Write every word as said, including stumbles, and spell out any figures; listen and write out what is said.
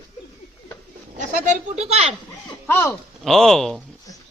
कसा तरी पुटू काढ. हो. हो.